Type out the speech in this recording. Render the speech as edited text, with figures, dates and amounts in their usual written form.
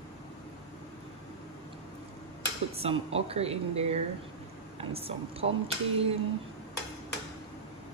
Put some okra in there and some pumpkin.